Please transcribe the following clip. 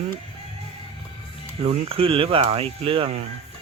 ลุ้นขึ้นหรือเปล่าอีกเรื่อง